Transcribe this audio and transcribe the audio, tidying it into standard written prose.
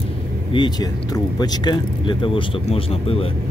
Видите, трубочка для того, чтобы можно было